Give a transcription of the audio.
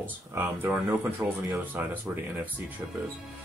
There are no controls on the other side. That's where the NFC chip is.